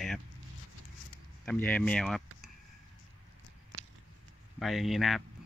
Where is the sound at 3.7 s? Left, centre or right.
Right.